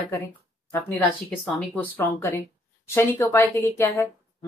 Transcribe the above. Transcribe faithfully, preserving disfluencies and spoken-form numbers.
करें, अपनी राशि के स्वामी को स्ट्रॉन्ग करें। शनि के उपाय के लिए क्या है?